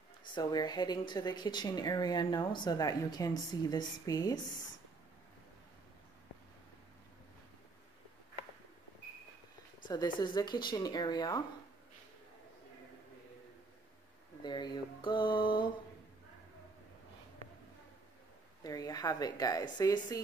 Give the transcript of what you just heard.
So we're heading to the kitchen area now so that you can see the space. So this is the kitchen area. There you go. There you have it, guys. So you see